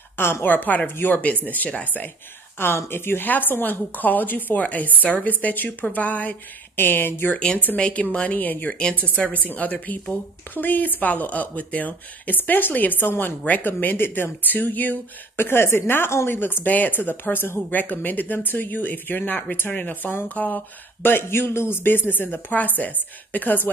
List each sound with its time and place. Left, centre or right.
0.2 s speech: left
0.5 s speech: left
2.6 s speech: left
3.3 s speech: left
6.8 s speech: left
7.7 s a woman's voice: left
15.3 s speech: left